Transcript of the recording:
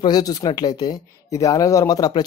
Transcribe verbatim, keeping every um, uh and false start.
Process చూసుకున్నట్లయితే ఇది online ద్వారా మాత్రం అప్లై.